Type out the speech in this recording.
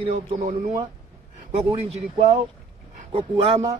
Wamewanunua kwa kurudi nchini kwao, kwa kuhama.